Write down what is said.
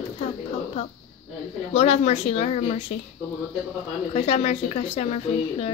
Help, help, help. Lord have mercy, Lord have mercy. Christ have mercy, Christ have mercy. Lord.